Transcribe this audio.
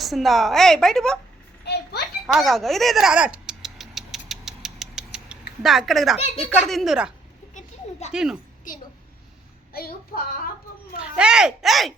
వస్తుందా? ఏయ్, బయట పో. ఆగా, ఇది రా రా. దా, ఇక్కడికి రా, ఇక్కడ తిందురా, తిను. తిను. అయ్యో పాపమ్మ. ఏయ్ ఏయ్.